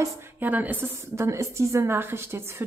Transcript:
Ja, dann ist diese Nachricht jetzt für